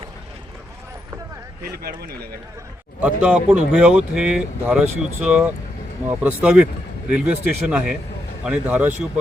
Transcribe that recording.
Helipad बनवलं काय? आत्ता आपण उभे आहोत हे धाराशिवचं प्रस्तावित रेल्वे स्टेशन आहे आणि धाराशिव.